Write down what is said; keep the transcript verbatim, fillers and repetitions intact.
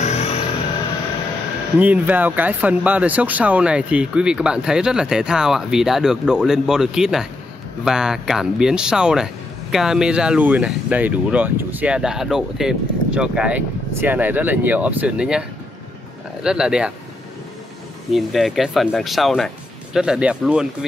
Nhìn vào cái phần ba đờ sốc sau này thì quý vị các bạn thấy rất là thể thao ạ, vì đã được độ lên body kit này và cảm biến sau này, camera lùi này, đầy đủ rồi. Chủ xe đã độ thêm cho cái xe này rất là nhiều option đấy nhá. Rất là đẹp. Nhìn về cái phần đằng sau này rất là đẹp luôn quý vị.